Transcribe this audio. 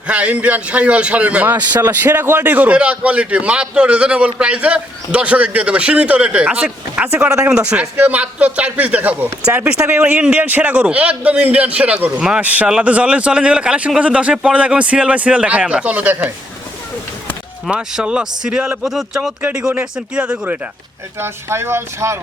হ্যাঁ, ইন্ডিয়ান শাহিওয়াল সারের মেলা। মাশাআল্লাহ, সেরা কোয়ালিটি গরু। সেরা কোয়ালিটি, মাত্র রিজনেবল প্রাইসে দর্শকের দিয়ে দেবো সীমিত রেটে। আছে আছে কটা দেখেন দর্শক? আজকে মাত্র 4 পিস দেখাবো। 4 পিস থাকবে এবং ইন্ডিয়ান সেরা গরু। একদম ইন্ডিয়ান সেরা গরু। মাশাআল্লাহ, তো চলেন চলেন, যেগুলো কালেকশন করছেন দর্শক পরে দেখবেন, serial by serial দেখাই আমরা। আচ্ছা, চলো দেখাই। মাশাআল্লাহ, সিরিয়ালে প্রথম চমৎকার এটি গরু নিয়ে আসছেন, কি জাতের গরু এটা? এটা শাহিওয়াল সার।